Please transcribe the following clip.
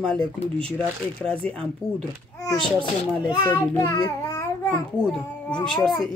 Les clous de girofle écrasés en poudre et cherchez les feuilles de laurier en poudre. Vous cherchez.